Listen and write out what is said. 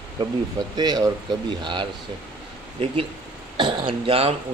कभी फ़तेह और कभी हार से, लेकिन अंजाम।